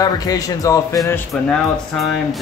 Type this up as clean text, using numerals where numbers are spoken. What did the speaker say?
Fabrication's all finished, but now it's time